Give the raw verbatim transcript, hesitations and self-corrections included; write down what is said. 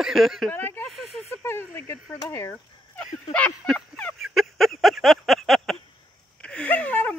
But I guess this is supposedly good for the hair. Put a lot of